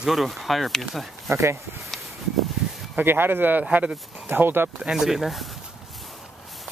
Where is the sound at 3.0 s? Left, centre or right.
Right.